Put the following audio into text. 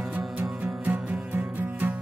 (no speech)